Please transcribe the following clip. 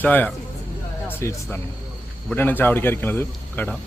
ചായ സ്വീറ്റ്സ് ആണ്. ഇവിടെയാണ് ചായ കുടിക്കാതിരിക്കുന്നത് കട.